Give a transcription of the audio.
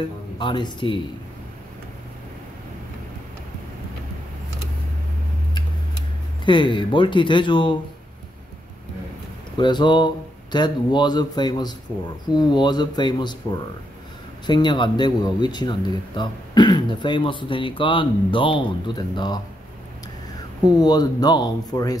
Honesty. 오케이, multi 되죠. 네. 그래서 that was famous for, who was famous for 생략 안 되고요. which는 안 되겠다. Famous 되니까 known도 된다. Who was known for his